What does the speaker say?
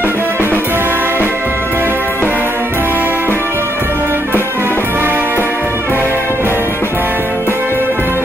(no speech)